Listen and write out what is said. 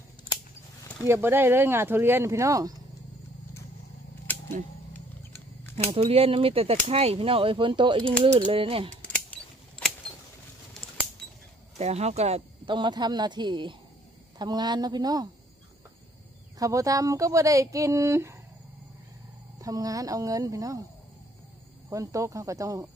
เหยียบบ่ได้เลยง่าทุเรียนพี่น้อง นี่ ง่าทุเรียนนะมีแต่ตะไคร่พี่น้องเอ้ย ฝนตกยิ่งลื่นเลยเนี่ย แต่เฮาก็ต้องมาทำหน้าที่ทำงานเนาะพี่น้อง ถ้าบ่ทำก็บ่ได้กิน ทำงานเอาเงินพี่น้อง ฝนตกเฮาก็ต้อง